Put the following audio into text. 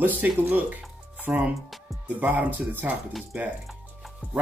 Let's take a look from the bottom to the top of this bag.